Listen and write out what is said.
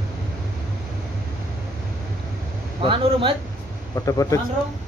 Mangan urung, Mat? Padha-padha. Mangan urung?